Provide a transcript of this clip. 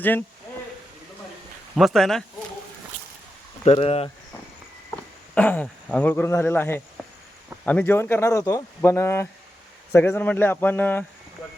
सचिन, मस्त आहे ना? तर आंघोळ करून झालेलं आहे. आम्ही जेवण करणार होतो, पण सगळेजण म्हटले आपण.